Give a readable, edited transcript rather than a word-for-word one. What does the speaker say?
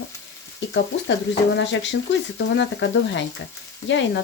І капуста, друзі, вона ж як шинкується, то вона така довгенька. Я її на